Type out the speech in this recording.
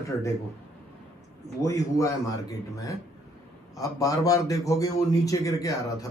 Saturday को वही हुआ है मार्केट में। आप बार बार देखोगे वो नीचे गिर के आ रहा था।